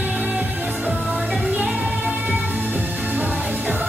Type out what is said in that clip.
Невзгодам нет.